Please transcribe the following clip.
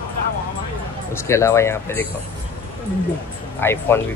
उसके अलावा यहाँ पे देखो आईफोन भी।